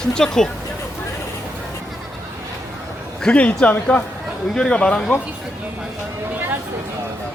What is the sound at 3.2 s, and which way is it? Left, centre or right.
Speech, centre.